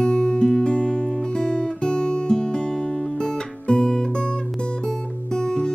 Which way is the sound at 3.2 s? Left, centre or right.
Centre.